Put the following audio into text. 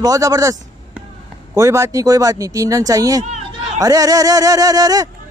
बहुत ज़बरदस्त, कोई बात नहीं, कोई बात नहीं, 3 रन चाहिए। अरे अरे अरे अरे अरे अरे अरे।